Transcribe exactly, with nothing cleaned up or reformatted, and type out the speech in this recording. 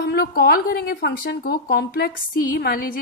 हम लोग कॉल करेंगे फंक्शन को कॉम्प्लेक्स सी, मान लीजिए।